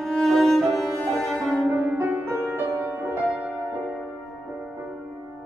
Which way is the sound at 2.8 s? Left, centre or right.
Right.